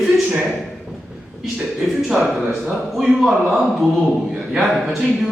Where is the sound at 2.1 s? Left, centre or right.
Centre.